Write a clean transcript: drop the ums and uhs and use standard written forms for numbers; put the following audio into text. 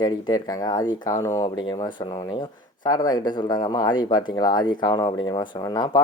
தேடிக்கிட்டே இருக்காங்க. ஆதி காணோம் அப்படிங்கிற மாதிரி சொன்னோடனையும் சாரதா கிட்ட சொல்கிறாங்க, அம்மா ஆதி பார்த்தீங்களா, ஆதி காணோம் அப்படிங்கிற மாதிரி சொன்னாங்க. நான்.